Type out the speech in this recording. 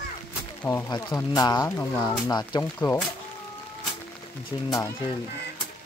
Ho hais txog nas no mas nas coob kawg, ntshe nas ntshe.